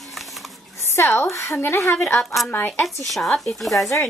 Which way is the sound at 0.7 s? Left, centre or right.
Left.